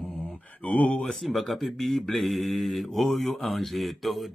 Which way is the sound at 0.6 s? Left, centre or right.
Left.